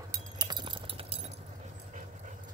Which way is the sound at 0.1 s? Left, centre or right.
Centre.